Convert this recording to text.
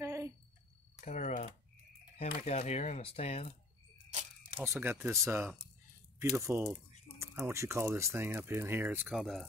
Okay. Got our hammock out here and a stand. Also got this beautiful, I don't know what you call this thing up in here. It's called a